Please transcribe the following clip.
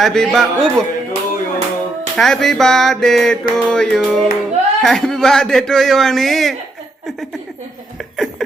ఊపు. Happy birthday to you, happy birthday to you అని.